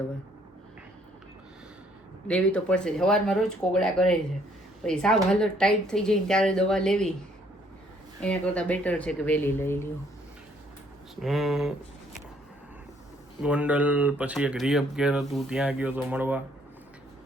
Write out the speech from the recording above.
દવા લેવી તો પડશે જ. સવારમાં રોજ કોગળા કરે છે, પછી સાવ હાલત ટાઈટ થઈ જાય ને ત્યારે દવા લેવી એના કરતાં બેટર છે કે વહેલી લઈ લ્યો. હું ગોંડલ, પછી એક રિહબ કેર હતું, ત્યાં ગયો તો મળવા.